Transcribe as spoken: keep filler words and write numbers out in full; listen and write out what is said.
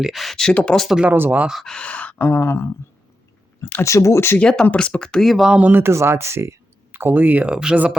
Чи то просто для розваг. Чи, бу, чи є там перспектива монетизації, коли вже.